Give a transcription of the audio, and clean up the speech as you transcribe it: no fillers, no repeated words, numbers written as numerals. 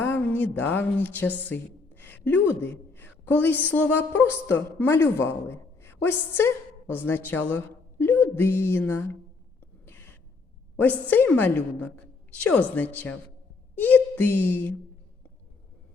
Давні-давні часи. Люди колись слова просто малювали. Ось це означало людина. Ось цей малюнок що означав? Іти.